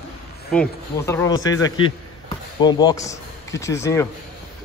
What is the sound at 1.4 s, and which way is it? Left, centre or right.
Speech, left.